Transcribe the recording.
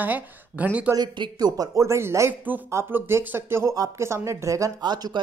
है गणित वाली ट्रिक के ऊपर। और भाई लाइव प्रूफ आप लोग देख सकते हो, आपके सामने ड्रैगन आ चुका है।